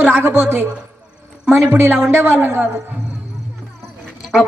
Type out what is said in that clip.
రాకపోతే మన ఇప్పుడు ఇలా ఉండేవాళ్ళం కాదు.